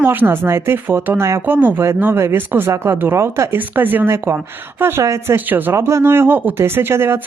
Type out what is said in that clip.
Можна знайти фото, на якому видно вивіску закладу Ровта із вказівником. Вважається, що зроблено його у 1900.